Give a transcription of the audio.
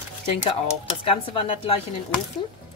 Ich denke auch. Das Ganze wandert gleich in den Ofen.